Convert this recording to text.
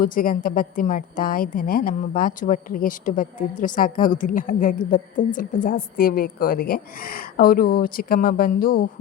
ಪೂಜೆಗಂತ ಬತ್ತಿ ಮಾಡ್ತಾ ಇದ್ದೇನೆ. ನಮ್ಮ ಬಾಚು ಭಟ್ರಿಗೆ ಎಷ್ಟು ಬತ್ತಿ ಇದ್ದರೂ ಸಾಕಾಗೋದಿಲ್ಲ, ಹಾಗಾಗಿ ಬತ್ತಿ ಒಂದು ಸ್ವಲ್ಪ ಜಾಸ್ತಿಯೇ ಬೇಕು ಅವರಿಗೆ. ಅವರು ಚಿಕ್ಕಮ್ಮ ಬಂದು.